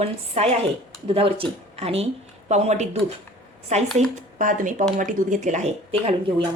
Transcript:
पण साय आहे दुधावरची आणि पाऊण वाटी दूध साईसहित पहा तुम्ही पाऊण वाटी दूध घेतलेलं आहे, ते घालून घेऊया.